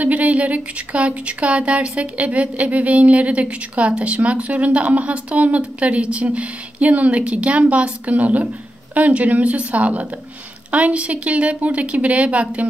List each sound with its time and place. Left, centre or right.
0.0 s speech: right